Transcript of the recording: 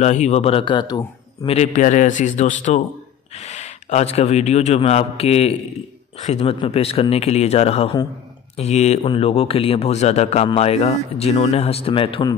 वबरकातुहू। मेरे प्यारे अजीज़ दोस्तों, आज का वीडियो जो मैं आपके खिदमत में पेश करने के लिए जा रहा हूँ, ये उन लोगों के लिए बहुत ज़्यादा काम आएगा जिन्होंने हस्त मैथुन।